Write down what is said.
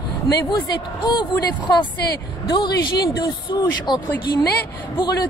Mais vous êtes où, vous les Français, d'origine de souche, entre guillemets, pour le